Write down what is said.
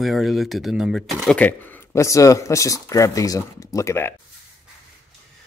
We already looked at the number 2. Okay, let's just grab these and look at that.